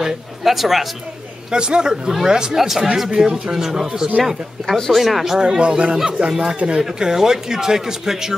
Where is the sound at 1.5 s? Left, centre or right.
Right.